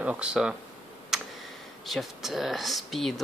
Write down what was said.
Också köpt.